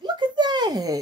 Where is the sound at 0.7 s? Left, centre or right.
Right.